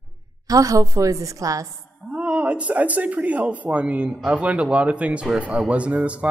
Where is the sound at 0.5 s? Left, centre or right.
Right.